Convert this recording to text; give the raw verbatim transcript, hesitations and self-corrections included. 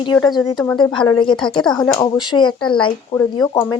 ভিডিওটা যদি তোমাদের ভালো লেগে থাকে তাহলে অবশ্যই একটা লাইক করে দিও, কমেন্ট।